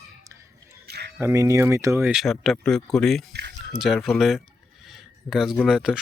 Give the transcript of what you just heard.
আমি নিয়মিত এই সারটা প্রয়োগ করি, যার ফলে গাছগুলো এত।